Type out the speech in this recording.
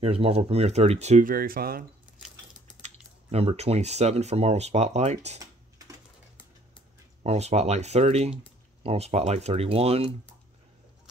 Here's Marvel Premiere 32, very fine. Number 27 for Marvel Spotlight. Marvel Spotlight 30. Marvel Spotlight 31.